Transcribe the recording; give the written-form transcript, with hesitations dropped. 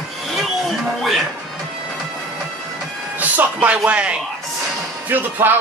You win. Suck my wang. Feel the power.